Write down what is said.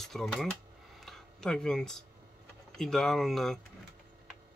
Strony. Tak więc idealny.